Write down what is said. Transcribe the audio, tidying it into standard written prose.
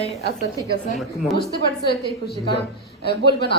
আচ্ছা ঠিক আছে, বুঝতে পারছো এতেই খুশি, কারণ বলবে না।